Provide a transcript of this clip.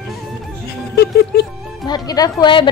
ভাতকেইটা খুৱাই।